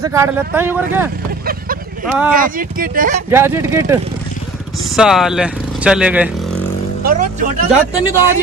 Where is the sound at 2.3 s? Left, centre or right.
Right.